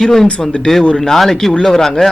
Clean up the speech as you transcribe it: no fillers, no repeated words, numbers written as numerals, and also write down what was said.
Heroines வந்துட்டு ஒரு நாளைக்கு உள்ள வராங்க.